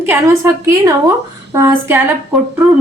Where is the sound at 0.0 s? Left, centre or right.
Centre.